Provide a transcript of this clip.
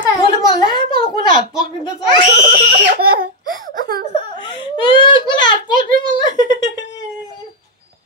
कसले मलाई ला, मलाई कसले हात पक्रिँदैछ? ए, कसले हात पक्रियो मलाई?